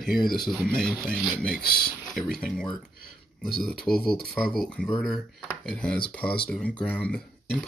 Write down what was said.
Here, this is the main thing that makes everything work. This is a 12 volt to 5 volt converter. It has a positive and ground input.